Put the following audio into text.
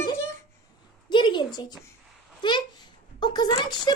Geri gelecek. Ve o kazanan kişi de